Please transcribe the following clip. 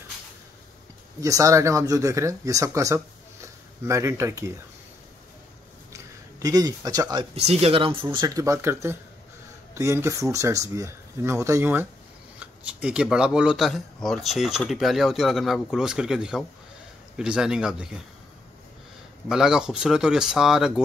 ये सारा आइटम आप जो देख रहे हैं ये सब का सब मेड इन टर्की है, ठीक है जी। अच्छा, इसी के अगर हम फ्रूट सेट की बात करते हैं तो ये इनके फ्रूट सेट्स भी है। इनमें होता यूँ है, एक ये बड़ा बॉल होता है और 6 छोटी प्यालियाँ होती है। और अगर मैं आपको क्लोज करके दिखाऊँ, ये डिज़ाइनिंग आप देखें, बला का खूबसूरत है। और ये सारा गोल्ड।